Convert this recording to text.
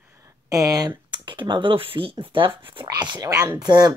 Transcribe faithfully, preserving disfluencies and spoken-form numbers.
And kicking my little feet and stuff, thrashing around the tub.